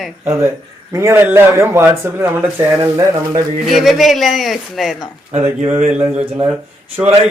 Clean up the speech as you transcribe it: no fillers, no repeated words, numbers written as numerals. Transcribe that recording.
അതെ, നിങ്ങളെല്ലാവരും വാട്സപ്പിൽ നമ്മുടെ ചാനലിന്റെ നമ്മുടെ വീഡിയോ ഗിവ് ഇല്ലെന്ന് ചോദിച്ചിട്ടുണ്ടായിരുന്നു. അതെ, ഗിവ് അവേ എല്ലാം ചോദിച്ചിട്ടുണ്ടായിരുന്നു. ഷുവറായി.